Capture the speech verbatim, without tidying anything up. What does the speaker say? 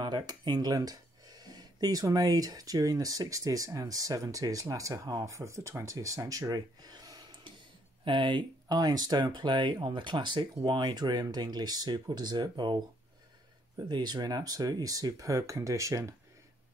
Maddock, England. These were made during the sixties and seventies, latter half of the twentieth century. A ironstone play on the classic wide-rimmed English soup or dessert bowl, but these are in absolutely superb condition.